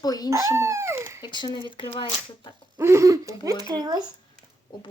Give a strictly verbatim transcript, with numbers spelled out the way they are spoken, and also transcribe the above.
По-іншому, якщо не відкривається так. О, Боже. Відкрилась. О.